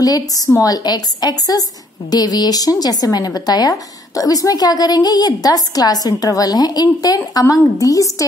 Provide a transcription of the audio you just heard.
Small x axis deviation, जैसे मैंने बताया। तो अब इसमें क्या करेंगे, ये 10 क्लास इंटरवल हैं। In 10 among these.